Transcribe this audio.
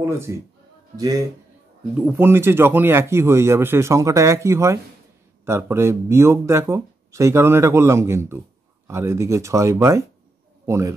বলেছি যে উপর নিচে যখনই একই হয়ে যাবে সেই সংখ্যাটা একই হয়। তারপরে বিয়োগ দেখো, সেই কারণে এটা করলাম কিন্তু। আর এদিকে 6/15।